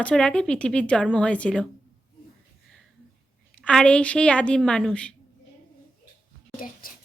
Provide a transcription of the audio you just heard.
বছর আগে পৃথিবীর জন্ম হয়েছিল। আর এই সেই আদিম মানুষ। যাচ্ছে।